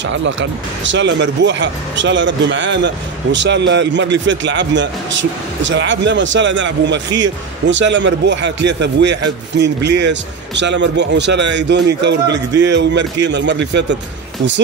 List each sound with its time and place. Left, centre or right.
0.0 s speech: right